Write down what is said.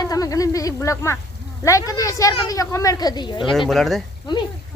તમે ઘણી બધી બ્લોગમાં લાઈક કરી દેજો, શેર કરી દેજો, કોમેન્ટ કરી દેજો. તમે બોલાડ દે. મમ્મી.